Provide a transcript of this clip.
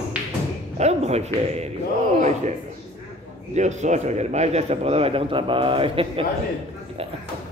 Vamos, Rogério. Ô, Rogério. Deu sorte, Rogério, mas essa bola vai dar um trabalho. Vai mesmo.